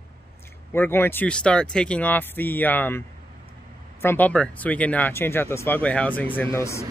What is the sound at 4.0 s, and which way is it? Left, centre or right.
Speech, centre.